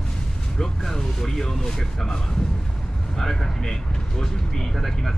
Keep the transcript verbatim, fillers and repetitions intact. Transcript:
ロッカーをご利用のお客様は、あらかじめご準備いただきます。